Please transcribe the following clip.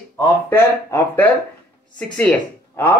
After 6 years.